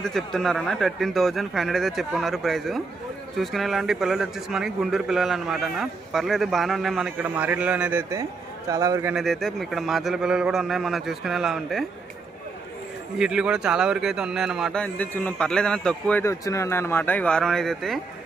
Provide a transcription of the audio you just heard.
అయితే చెప్తున్నారన్న. 13,500 అయితే చెప్పుకున్నారు ప్రైస్. చూసుకునేలాంటి పిల్లలు వచ్చేసి మనకి గుంటూరు పిల్లలు అనమాట అన్న. పర్లేదు, బాగానే ఉన్నాయి మనకి ఇక్కడ మార్కెట్లో అనేది అయితే చాలా వరకు అనేది అయితే. ఇక్కడ మాచల పిల్లలు కూడా ఉన్నాయి మనం చూసుకునేలా ఉంటే. వీటిని కూడా చాలా వరకు అయితే ఉన్నాయన్నమాట. అంటే చిన్న పర్లేదు అన్న, తక్కువ అయితే వచ్చినాయి ఉన్నాయన్నమాట ఈ వారం అనేది అయితే.